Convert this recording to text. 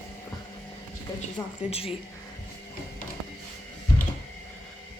Czekajcie, zamknę drzwi.